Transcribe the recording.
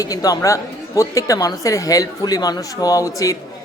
কিন্তু আমরা প্রত্যেকটা মানুষের হেল্পফুলি মানুষ হওয়া উচিত।